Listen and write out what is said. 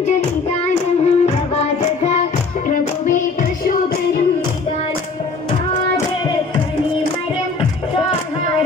നിദാനം പ്രവാചക പ്രഭുവേ പ്രശോഭനം നിദാനം. ആദരക്കനിമരം.